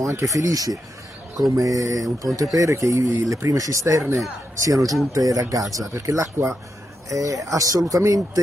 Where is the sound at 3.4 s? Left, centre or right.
Right.